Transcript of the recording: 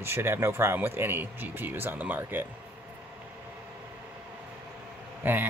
Should have no problem with any GPUs on the market.